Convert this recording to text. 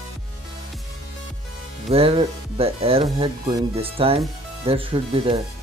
Where the arrowhead going this time, that should be the